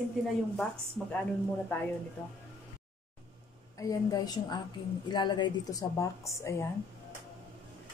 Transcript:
Hindi na yung box, mag-anon muna tayo nito. Ayan guys, yung aking ilalagay dito sa box. Ayan.